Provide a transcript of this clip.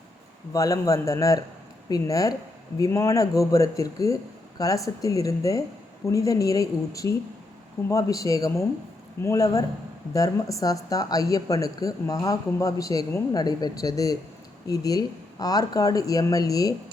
வலம் வந்தனர். பின்னர் விமான கோபுரத்திற்கு கலசத்திலிருந்து புனித நீரை ஊற்றி கும்பாபிஷேகமும், மூலவர் தர்மசாஸ்தா ஐயப்பனுக்கு மகா கும்பாபிஷேகமும் நடைபெற்றது. இதில் ஆற்காடு எம்.எல்.ஏ.